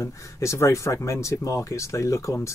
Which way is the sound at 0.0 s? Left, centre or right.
Left.